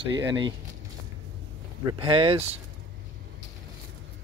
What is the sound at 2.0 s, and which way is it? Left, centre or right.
Speech, right.